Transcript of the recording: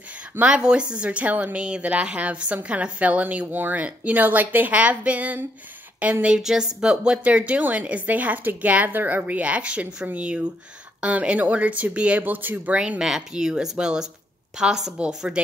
My voices are telling me that I have some kind of felony warrant, you know, like they have been, and they've just, but what they're doing is they have to gather a reaction from you in order to be able to brain map you as well as possible for